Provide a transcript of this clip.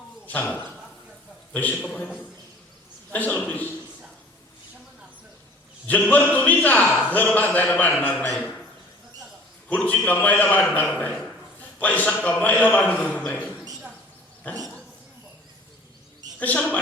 सांगा, पैसे कमवायला कशाला पैसे? जगभर तुम्हीच आहात, घर बांधायला भांडणार नाही, खुर्ची कमवायला भांडणार नाही, पैसा कमवायला भांडणार नाही. हा? कशाला?